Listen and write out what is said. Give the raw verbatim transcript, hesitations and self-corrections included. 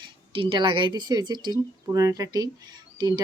টিনটা লাগাই দিছি, ওই যে টিন, পুরানো একটা টিন, টিনটা।